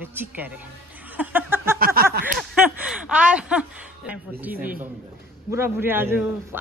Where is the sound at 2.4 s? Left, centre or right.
Centre.